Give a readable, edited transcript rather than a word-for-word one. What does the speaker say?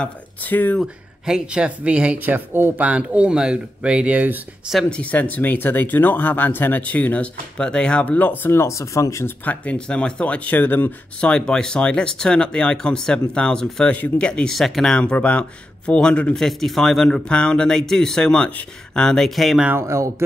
Have two HF, VHF, all band, all mode radios, 70 centimeter. They do not have antenna tuners, but they have lots and lots of functions packed into them. I thought I'd show them side by side. Let's turn up the ICOM 7000 first. You can get these second hand for about 450, 500 pound, and they do so much. And they came out a good